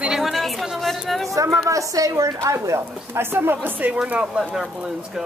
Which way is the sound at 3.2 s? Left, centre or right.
Right.